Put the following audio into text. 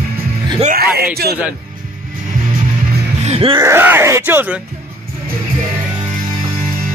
I hate children. I hate children.